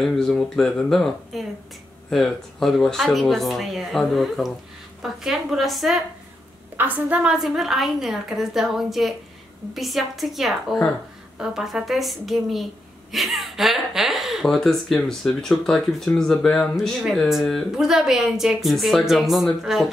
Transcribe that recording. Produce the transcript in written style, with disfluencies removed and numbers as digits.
Bizi mutlu edin, değil mi? Evet. Evet. Hadi başlayalım Hadi o zaman. Başlayalım. Hadi bakalım. Bakın burası aslında malzemeler aynı arkadaşlar. Daha önce biz yaptık ya o patates gemi. Patates gemisi. Birçok takipçimiz de beğenmiş. Evet. Burada beğenecek. Instagram'dan hep.